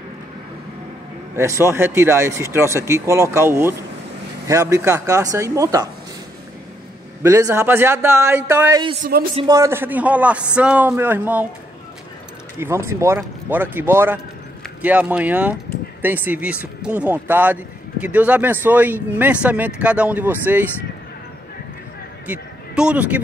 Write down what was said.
É só retirar esses troços aqui, colocar o outro, reabrir carcaça e montar. Beleza, rapaziada? Então é isso, vamos embora, deixa de enrolação, meu irmão. E vamos embora, bora que bora, que amanhã tem serviço com vontade. Que Deus abençoe imensamente cada um de vocês. Que tudo que